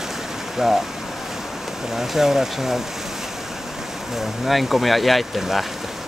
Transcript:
Ja tämän seurauksena on näin komea jäitten lähtö.